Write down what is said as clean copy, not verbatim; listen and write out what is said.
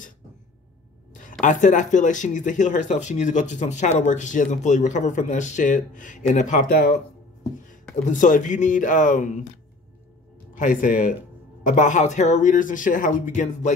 I said I feel like she needs to heal herself. She needs to go through some shadow work because she hasn't fully recovered from that shit. And it popped out. So if you need, how you say it? About how tarot readers and shit, how we begin, like,